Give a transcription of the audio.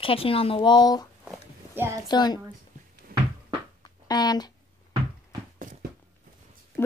Catching on the wall. Yeah, that's so nice. And.